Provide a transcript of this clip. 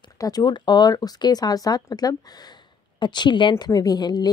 Touchwood, और उसके साथ साथ मतलब अच्छी लेंथ में भी हैं।